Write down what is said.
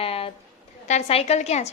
તાર સાયકલ ક્યાં છે?